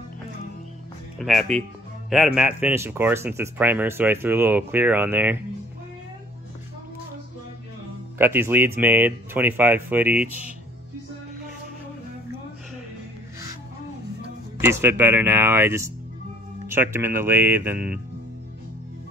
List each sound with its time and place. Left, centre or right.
1.2 s speech: centre
8.2 s speech: centre
14.6 s speech: centre